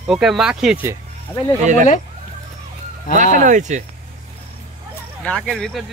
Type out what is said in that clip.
ওকে মাখিয়েছে, মাখানো হয়েছে। নাকের ভিতর।